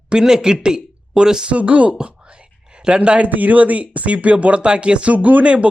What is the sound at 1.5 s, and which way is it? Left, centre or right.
Speech, right.